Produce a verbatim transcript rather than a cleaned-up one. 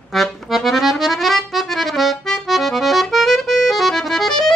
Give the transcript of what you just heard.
(no speech)